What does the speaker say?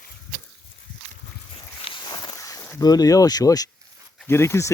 Böyle yavaş yavaş gerekirse.